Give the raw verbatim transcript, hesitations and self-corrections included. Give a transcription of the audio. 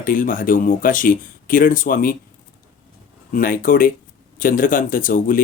Patil, Mahadev Mokashi, Kiran Swami Naikwade, Chandrakant Chougule.